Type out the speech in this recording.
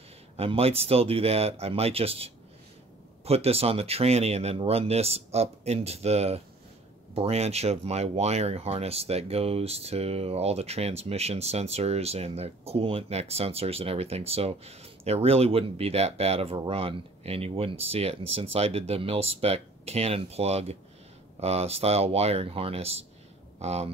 I might still do that. I might just put this on the tranny and then run this up into the branch of my wiring harness that goes to all the transmission sensors and the coolant neck sensors and everything. So it really wouldn't be that bad of a run and you wouldn't see it. And since I did the mil-spec cannon plug style wiring harness,